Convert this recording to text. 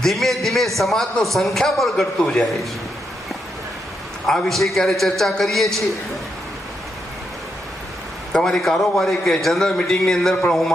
ધીમે ધીમે સમાજનું સંખ્યાબળ ઘટતું જાય છે. આ વિશે ક્યારે ચર્ચા કરીએ છીએ? તમારી કારોબારી કે જનરલ મિટિંગની અંદર પણ હું.